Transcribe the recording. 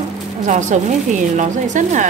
Giò sống ấy thì nó sẽ rất là.